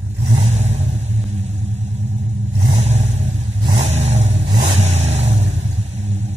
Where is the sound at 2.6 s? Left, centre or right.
Right.